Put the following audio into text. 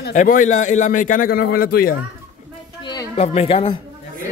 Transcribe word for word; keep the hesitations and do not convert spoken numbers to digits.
Eh, voy, la, y la mexicana que no fue la tuya. ¿Quién? La mexicana.